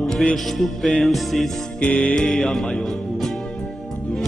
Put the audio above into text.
Talvez tu penses que a maior dor do